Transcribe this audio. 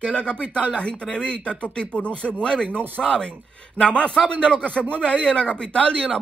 Que en la capital las entrevistas, estos tipos no se mueven, no saben. Nada más saben de lo que se mueve ahí en la capital y en la